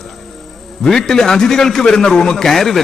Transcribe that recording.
വീട്ടിലെ അതിഥികൾക്ക് വരുന്ന റൂം കയറി.